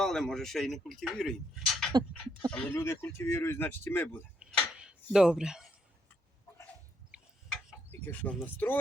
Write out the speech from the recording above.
Але може ще й не культивіруємо. Але люди культивірують, значить, і ми будемо. Добре. Тільки що настрой.